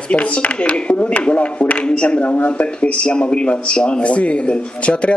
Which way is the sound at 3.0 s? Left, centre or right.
Left.